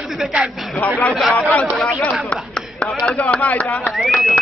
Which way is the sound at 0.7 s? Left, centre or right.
Left.